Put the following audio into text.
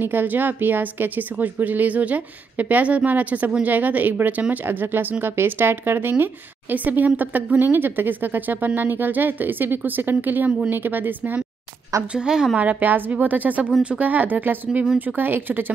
निकल जाए और प्याज की अच्छी से खुशबू रिलीज़ हो जाए। जब प्याज हमारा अच्छा सा भुन जाएगा तो 1 बड़ा चम्मच अदरक लहसुन का पेस्ट ऐड कर देंगे। इसे भी हम तब तक भुनेंगे जब तक इसका कच्चापन ना निकल जाए। तो इसे भी कुछ सेकंड के लिए हम भूनने के बाद इसमें हम अब जो है हमारा प्याज भी बहुत अच्छा सा भुन चुका है, अदरक लहसुन भी भुन चुका है। 1 छोटे चम्मच।